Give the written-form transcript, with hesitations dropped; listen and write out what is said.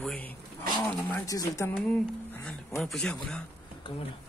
Güey. No, no manches, ahorita no. Ándale. Bueno, pues ya, güey. Cámara.